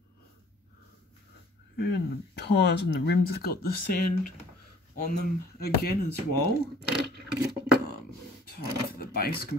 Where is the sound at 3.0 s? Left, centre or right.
Left.